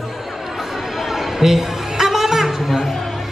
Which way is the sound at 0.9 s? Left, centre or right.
Centre.